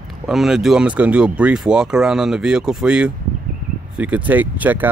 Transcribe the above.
What I'm gonna do, I'm just gonna do a brief walk around on the vehicle for you so you could check out.